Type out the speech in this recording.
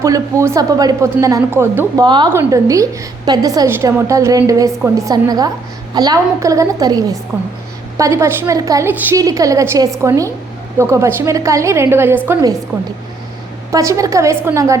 పులుపు సప్పబడిపోతుందని అనుకోవద్దు, బాగుంటుంది. పెద్ద సైజు టమోటాలు 2 వేసుకోండి సన్నగా, లావు ముక్కలుగానే తరిగి వేసుకోండి. 10 పచ్చిమిరపకాయలని చీలికలుగా చేసుకొని ఒక పచ్చిమిరపకాయలని 2గా చేసుకొని వేసుకోండి. పచ్చిమిరపకాయ వేసుకున్నాం కాబట్టి.